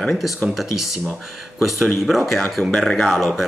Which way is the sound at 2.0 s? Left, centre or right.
Centre.